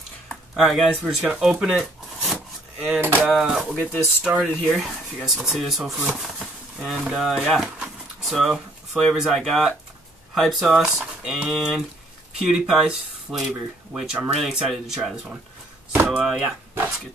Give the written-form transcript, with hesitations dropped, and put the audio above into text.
Alright guys, we're just going to open it and we'll get this started here. If you guys can see this, hopefully. And yeah, so flavors I got, Hype Sauce and PewDiePie's flavor, which I'm really excited to try this one. So yeah, let's get